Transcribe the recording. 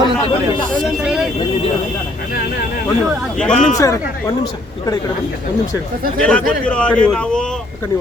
ಒಂದು ನಿಮಿಷ ಇರಿ, ಒಂದು ನಿಮಿಷ. ಈ ಕಡೆ, ಈ ಕಡೆ ಬನ್ನಿ. ಒಂದು ನಿಮಿಷ ಇರಿ. ನಿಮಗೆಲ್ಲ ಗೊತ್ತಿರೋ ಹಾಗೆ ನಾವು. ಅಕ್ಕ, ನೀವು.